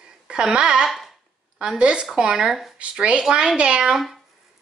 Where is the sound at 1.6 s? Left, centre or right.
Centre.